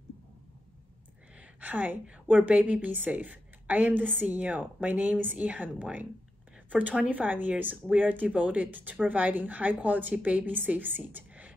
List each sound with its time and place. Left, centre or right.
1.6 s a woman's voice: right